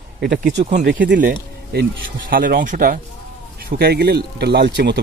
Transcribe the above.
এটা কিছুক্ষণ রেখে দিলে এই শালের অংশটা শুকায় গেলে এটা লালচে মতো।